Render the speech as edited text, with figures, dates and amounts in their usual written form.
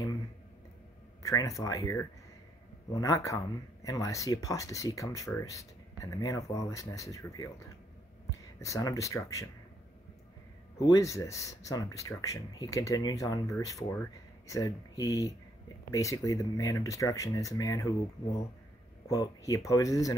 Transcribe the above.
Train of thought here, will not come unless the apostasy comes first and the man of lawlessness is revealed, the son of destruction. Who is this son of destruction? He continues on verse 4. He said basically the man of destruction is a man who will, quote, he opposes and